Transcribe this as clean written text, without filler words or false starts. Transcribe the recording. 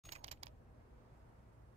(no speech)